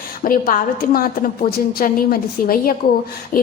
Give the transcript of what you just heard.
మరియు పార్వతీమాతను పూజించండి. మరి శివయ్యకు ఈ